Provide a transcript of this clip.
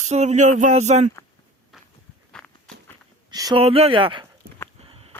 Olabiliyor bazen. Şey oluyor ya.